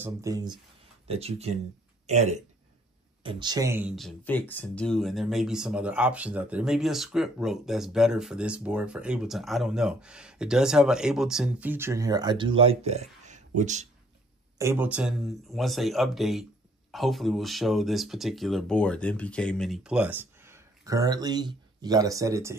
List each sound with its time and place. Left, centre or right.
0.0 s speech: centre
14.6 s speech: centre